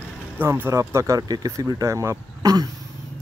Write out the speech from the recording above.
हमसे राब्ता करके किसी भी टाइम आप।